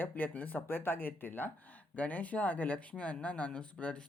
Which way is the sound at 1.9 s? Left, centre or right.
Left.